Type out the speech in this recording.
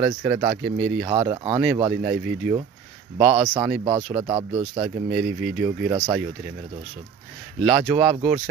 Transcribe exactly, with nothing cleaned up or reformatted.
करें ताकि मेरी हर आने वाली नई वीडियो बआसानी बासूरत आप दोस्त तक मेरी वीडियो की रसाई होती रहे। मेरे दोस्तों, लाजवाब गोट्स।